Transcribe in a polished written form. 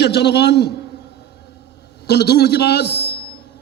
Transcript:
জনগণ কোন দুর্নীতিবাজ।